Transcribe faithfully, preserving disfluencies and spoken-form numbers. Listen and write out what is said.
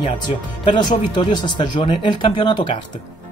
Ignazio per la sua vittoriosa stagione nel campionato kart.